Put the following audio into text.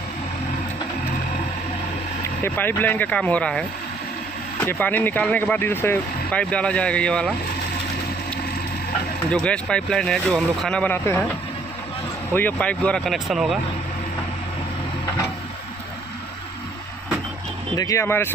ये पाइपलाइन का काम हो रहा है। ये पानी निकालने के बाद इधर से पाइप डाला जाएगा। ये वाला जो गैस पाइपलाइन है जो हम लोग खाना बनाते हैं, वही ये पाइप द्वारा कनेक्शन होगा। देखिए हमारे।